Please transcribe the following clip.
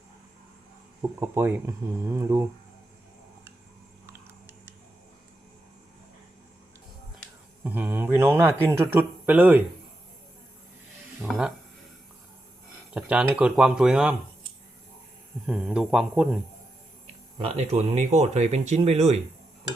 ปุ๊บเข้าไปดู พี่น้องน่ากินสุดๆไปเลย เอาละ จัดจานให้เกิดความสวยงาม ดูความข้น ละในส่วนตรงนี้ก็ใส่เป็นชิ้นไปเลย